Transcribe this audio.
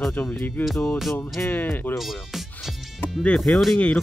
좀 리뷰도 좀 해 보려고요. 근데 베어링에 이렇게